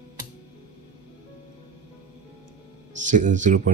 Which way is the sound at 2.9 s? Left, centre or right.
Centre.